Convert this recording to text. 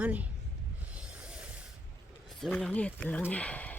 썰렁해 썰렁해.